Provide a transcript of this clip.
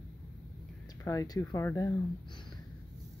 It's probably too far down.